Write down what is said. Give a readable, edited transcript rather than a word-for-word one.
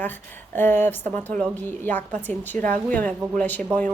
W stomatologii, jak pacjenci reagują, jak w ogóle się boją.